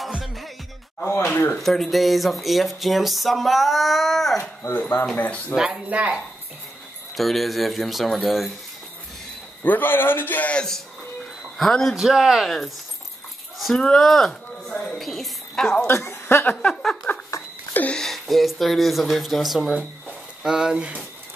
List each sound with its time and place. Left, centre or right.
1.0 s speech: left
1.3 s a man's voice: left
1.6 s speech: centre
4.4 s a man's voice: left
5.9 s speech: centre
7.2 s speech: centre
9.6 s a man's voice: left
11.5 s a man's voice: centre
13.7 s a woman's voice: centre
15.9 s speech: left
16.6 s a sound: centre
17.9 s speech: centre